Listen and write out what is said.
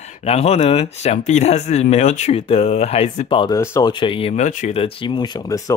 然后呢，想必他是没有取得孩之宝的授权，也没有取得积木熊的授。